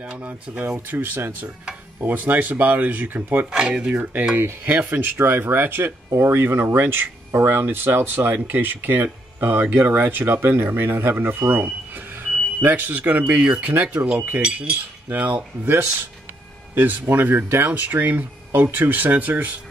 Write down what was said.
Down onto the O2 sensor. But what's nice about it is you can put either a half-inch drive ratchet or even a wrench around its outside in case you can't get a ratchet up in there. May not have enough room. Next is going to be your connector locations. Now this is one of your downstream O2 sensors.